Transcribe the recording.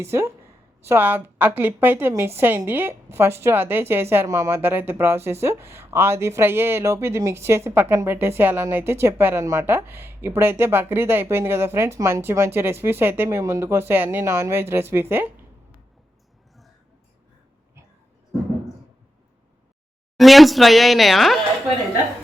So ఆ clip అయితే miss అయింది. ఫస్ట్ అదే చేశారు మా మదర్ అయితే ప్రాసెస్. అది ఫ్రై అయ్యేలోపు ఇది మిక్స్ చేసి పక్కన పెట్టేసేయాలని అయితే చెప్పారనమాట. ఇప్పుడైతే బక్రీద్ అయిపోయింది కదా ఫ్రెండ్స్, మంచి మంచి రెసిపీస్ అయితే మేము ముందుకు వస్తాయి, అన్నీ నాన్ వెజ్ రెసిపీసే. ఆనియన్స్ ఫ్రై అయినాయా? అయిపోయినాయి.